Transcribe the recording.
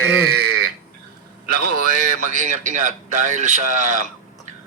Eh, nako, eh, mag-ingat-ingat dahil sa